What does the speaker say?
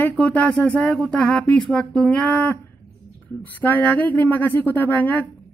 Kita selesai, kita habis waktunya. Sekali lagi terima kasih kita banyak.